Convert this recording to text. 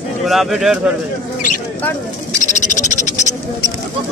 गुलाबी 150 रुपये।